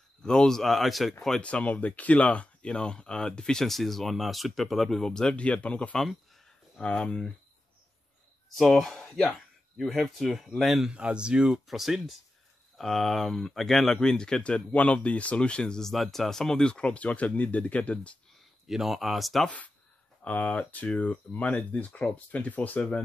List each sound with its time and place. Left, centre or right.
0.2 s speech: centre
1.4 s speech: left
3.6 s speech: centre
5.3 s speech: left
8.5 s speech: centre
10.9 s speech: centre
11.5 s speech: centre
15.9 s speech: centre; by 18.1 s left
18.7 s speech: centre
19.4 s speech: left